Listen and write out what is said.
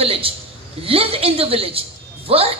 Village, live in the village, work.